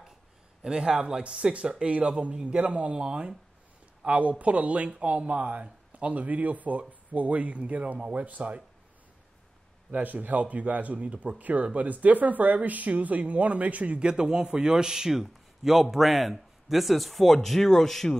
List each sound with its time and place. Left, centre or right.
0.7 s a man's voice: centre
1.2 s a man's voice: right
4.0 s speech: right
9.8 s a man's voice: right
14.0 s a man's voice: centre